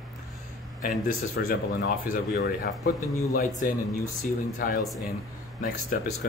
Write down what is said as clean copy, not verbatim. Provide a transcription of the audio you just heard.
And this is, for example, an office that we already have put the new lights in and new ceiling tiles in. Next step is going